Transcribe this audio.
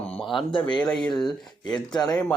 அந்த வேளையில் எத்தனை.